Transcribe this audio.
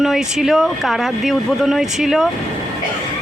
হয়েছিল, কার হাত দিয়ে উদ্বোধন হয়েছিল?